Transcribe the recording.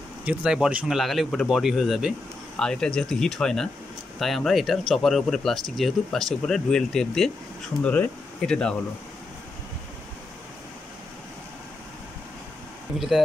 যেহেতু তাই বডির সঙ্গে লাগালে উপরে বডি হয়ে যাবে, আর এটা যেহেতু হিট হয় না তাই আমরা এটার চপারের উপরে প্লাস্টিক, যেহেতু প্লাস্টিক উপরে ডুয়েল টেপ দিয়ে সুন্দর হয়ে এঁটে দেওয়া হলো। ভিডিওতে।